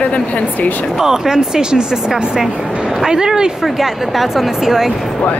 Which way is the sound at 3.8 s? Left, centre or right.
Centre.